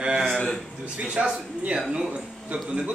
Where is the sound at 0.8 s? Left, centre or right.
Right.